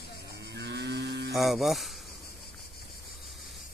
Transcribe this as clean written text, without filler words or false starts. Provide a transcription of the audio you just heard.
Ha bak.